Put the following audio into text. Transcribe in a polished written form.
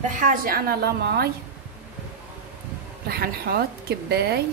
بحاجة أنا لمي، رح نحط كباي.